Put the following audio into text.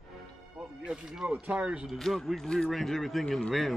Well, after you get all the tires and the junk, we can rearrange everything in the van.